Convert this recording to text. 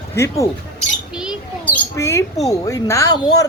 ভিপু। পিপু। পিপু, ওই নাম ওর।